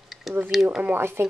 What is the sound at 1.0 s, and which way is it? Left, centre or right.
Speech, right.